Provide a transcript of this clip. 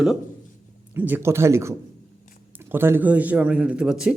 হলো যে কথায় লিখো, কথায় লিখো হিসেবে আমরা এখানে দেখতে পাচ্ছি।